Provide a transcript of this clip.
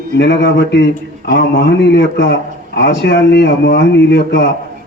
నెల కాబట్టి ఆ మహనీయుల యొక్క ఆశయాల్ని, ఆ మహనీయుల యొక్క